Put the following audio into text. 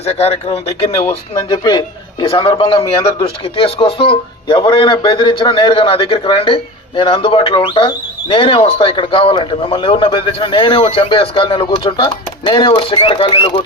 కార్యక్రమం దగ్గరనే వస్తుందని చెప్పి ఈ సందర్భంగా మీ అందరి దృష్టికి తీసుకొస్తూ, ఎవరైనా బెదిరించినా నేరుగా నా దగ్గరికి రండి, నేను అందుబాటులో ఉంటా, నేనే వస్తా. ఇక్కడ కావాలంటే మిమ్మల్ని ఎవరినా బెదిరించినా నేనే వచ్చి ఎంబీఎస్ కాలనీలో కూర్చుంటా, నేనే వచ్చి షికార్ కాలనీలో.